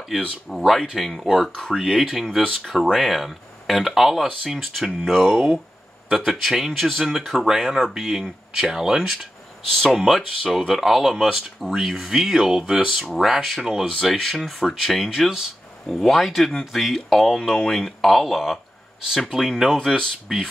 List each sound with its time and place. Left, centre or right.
0.5 s speech: centre
9.7 s speech: centre
19.6 s speech: centre